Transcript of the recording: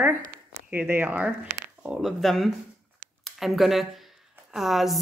Here they are, all of them. I'm gonna